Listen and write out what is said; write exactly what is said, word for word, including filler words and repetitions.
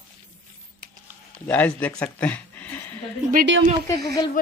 तो गाइस देख सकते हैं। वीडियो में ओके गूगल।